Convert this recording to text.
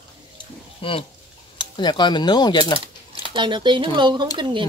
Ừ. Cả nhà coi mình nướng con vịt nè. Lần đầu tiên nướng luôn, không có kinh nghiệm.